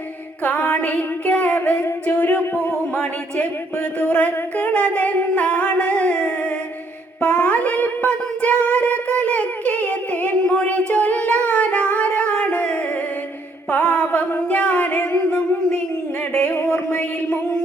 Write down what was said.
കാണിക്ക വെച്ചൊരു പൂമണി ചെപ്പ് തുറക്കണതെന്നാണ്? പാലിൽ പഞ്ചാര കലക്കിയ തേൻമൊഴി ചൊല്ലാനാരാണ്? പാവം ഞാനെന്നും നിങ്ങളുടെ ഓർമ്മയിൽ.